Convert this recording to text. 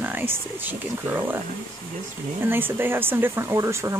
Nice that she can curl up. Nice. Yes, ma'am. And they said they have some different orders for her.